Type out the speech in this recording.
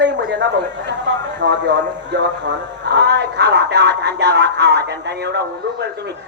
नाही म्हणे ना भाऊ, खावा प्यावा ना, जेव्हा खावा ना. काय खावा प्यावा छान, जावा खावा त्यांचा एवढा उंडू पण तुम्ही.